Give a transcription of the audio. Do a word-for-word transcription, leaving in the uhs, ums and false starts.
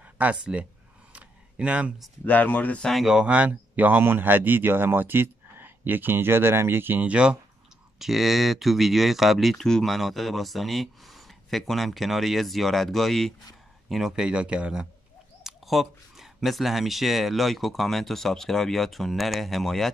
اصله. اینم در مورد سنگ آهن یا همون حدید یا هماتیت. یکی اینجا دارم، یکی اینجا که تو ویدیوی قبلی تو مناطق باستانی فکر کنم کنار یه زیارتگاهی اینو پیدا کردم. خب مثل همیشه like و کامنت و subscribe یادتون نره، حمایت.